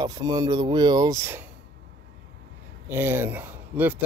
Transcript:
Out from under the wheels and lift